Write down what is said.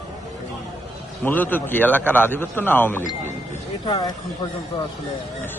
মূলত কি এলাকার আধিপত্য না আওয়ামী লীগ বিএনপি? এটা এখন পর্যন্ত আসলে।